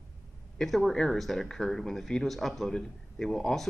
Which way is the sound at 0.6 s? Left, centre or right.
Centre.